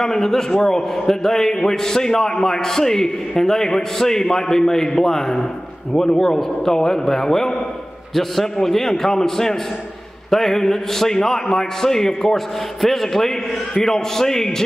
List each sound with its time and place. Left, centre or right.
0.0 s a man's voice: centre